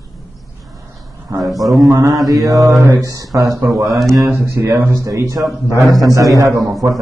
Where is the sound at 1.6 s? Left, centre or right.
Right.